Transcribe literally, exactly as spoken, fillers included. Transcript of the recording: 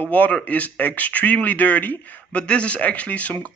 Water is extremely dirty, but this is actually some